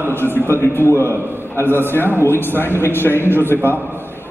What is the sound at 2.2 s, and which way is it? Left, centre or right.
Speech, left.